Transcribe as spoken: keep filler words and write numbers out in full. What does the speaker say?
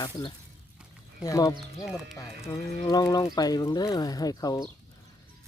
พุ่นน่ะ ยัง หมอ ยังบ่ได้ไป เออลองลองไปเบิ่งเด้อให้เขา